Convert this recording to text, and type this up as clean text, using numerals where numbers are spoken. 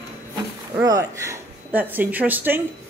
Right, that's interesting.